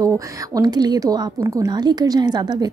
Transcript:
तो उनके लिए तो आप उनको ना लेकर जाएँ, ज़्यादा बेहतर।